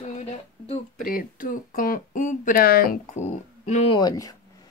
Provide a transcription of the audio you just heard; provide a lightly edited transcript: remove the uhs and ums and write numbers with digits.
Mistura do preto com o branco no olho.